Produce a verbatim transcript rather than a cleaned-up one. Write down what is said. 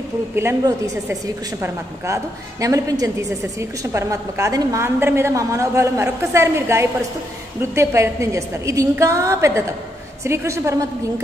ఇప్పుడు పిల్లన్లో తీసేస్తే శ్రీకృష్ణ పరమాత్మ కాదు, నెమలి పింఛను తీసేస్తే శ్రీకృష్ణ పరమాత్మ కాదని మా అందరి మీద మా మనోభావాలు మరొక్కసారి మీరు గాయపరుస్తూ వృద్దే ప్రయత్నం చేస్తారు. ఇది ఇంకా పెద్ద తప్పు. శ్రీకృష్ణ పరమాత్మ ఇంకా.